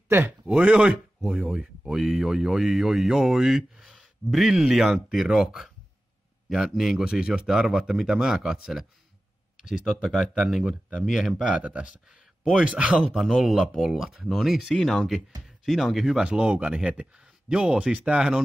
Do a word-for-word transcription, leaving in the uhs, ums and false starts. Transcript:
Oi, oi, oi, oi, oi, oi, oi, oi, oi. Brilliantti rock. Ja niin kuin siis, jos te arvaatte, mitä mä katselen. Siis totta kai tämän, niin kuin, tämän miehen päätä tässä. Pois alta nollapollat. No niin, siinä onkin, siinä onkin hyvä slogani heti. Joo, siis tämähän on.